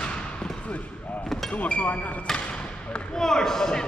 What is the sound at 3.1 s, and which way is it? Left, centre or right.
Speech, centre.